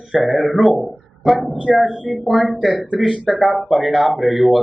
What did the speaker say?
શહેરનું 85.33% પરિણામ રહ્યું.